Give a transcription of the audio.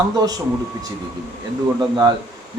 സന്തോഷം ഉടുപ്പിച്ചിരിക്കുന്നു. എന്തുകൊണ്ടെന്നാൽ